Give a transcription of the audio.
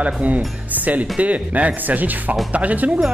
Com CLT, né? Que se a gente faltar, a gente não ganha.